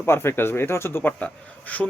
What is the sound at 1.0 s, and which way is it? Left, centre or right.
Speech, left.